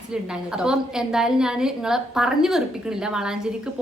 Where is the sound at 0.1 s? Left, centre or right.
Centre.